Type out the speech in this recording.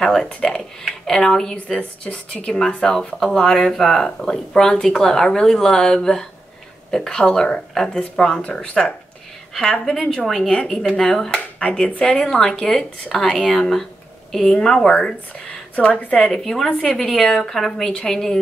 Palette today, and I'll use this just to give myself a lot of like bronzy glow. I really love the color of this bronzer, so have been enjoying it, even though I did say I didn't like it. I am eating my words. So like I said, if you want to see a video kind of me changing